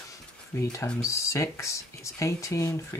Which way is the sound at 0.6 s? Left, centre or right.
Left.